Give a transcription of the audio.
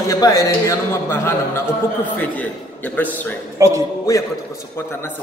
Yɛbaeɛ no, anuanom aba hanom na Opoku Fie deɛ, yɛbɛsrɛ. Woyɛ Kɔtɔkɔ supporter na sɛ.